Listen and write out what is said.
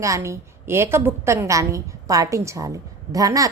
కానీ ఏకభుక్తం కానీ పాటించాలి. ధన